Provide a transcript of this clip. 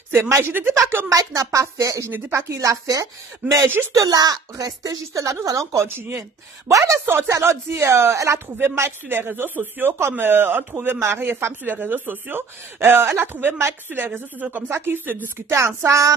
C'est Mike. Je ne dis pas que Mike n'a pas fait, je ne dis pas qu'il a fait, mais juste là, restez juste là, nous allons continuer. Bon, elle est sortie, elle a dit, elle a trouvé Mike sur les réseaux sociaux, comme on trouvait mari et femme sur les réseaux sociaux. Elle a trouvé Mike sur les réseaux sociaux comme ça, qu'ils se discutaient ensemble.